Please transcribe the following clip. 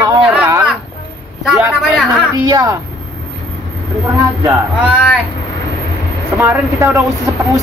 Orang. Siapa namanya? Nama dia. Kurang ajar. Oi. Kemarin kita udah sempat.